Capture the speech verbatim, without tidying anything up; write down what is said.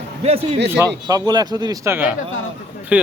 বেশি। সবগুলো একশো তিরিশ টাকা।